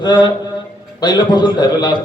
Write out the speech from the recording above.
पहिल्यापासून ठरलेलं असतं.